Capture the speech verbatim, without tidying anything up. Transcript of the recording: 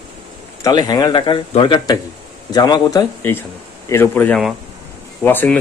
তাহলে হ্যাঙ্গার রাখার দরকারটা কি? জামা কোথায়? এইখানে, এর ওপরে জামা, ওয়াশিং।